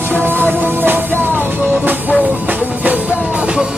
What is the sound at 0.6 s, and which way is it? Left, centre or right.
Music, right.